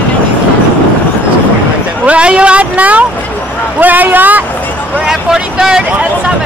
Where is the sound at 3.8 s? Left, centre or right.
Right.